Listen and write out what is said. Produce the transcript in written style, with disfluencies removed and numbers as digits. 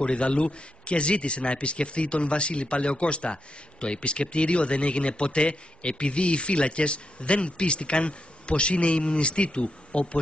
Κορυδαλλού και ζήτησε να επισκεφθεί τον Βασίλη Παλαιοκώστα. Το επισκεπτήριο δεν έγινε ποτέ επειδή οι φύλακες δεν πίστηκαν πως είναι η μνηστή του, όπως